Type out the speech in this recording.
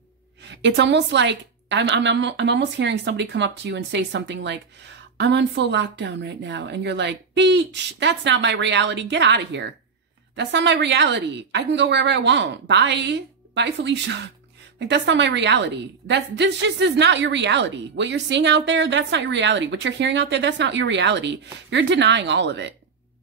It's almost like I'm almost hearing somebody come up to you and say something like, I'm on full lockdown right now. And you're like, beach, that's not my reality. Get out of here. That's not my reality. I can go wherever I want. Bye. Bye, Felicia. Like, that's not my reality. This just is not your reality. What you're seeing out there, that's not your reality. What you're hearing out there, that's not your reality. You're denying all of it.